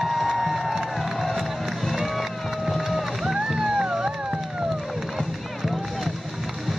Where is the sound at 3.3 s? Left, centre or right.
Centre.